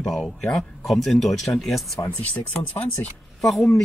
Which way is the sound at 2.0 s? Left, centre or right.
Left.